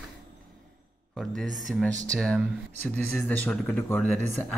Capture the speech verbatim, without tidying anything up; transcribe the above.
for this semester. So this is the shortcut code, that is.